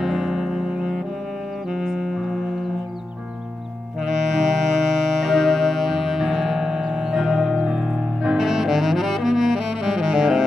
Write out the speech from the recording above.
(no speech)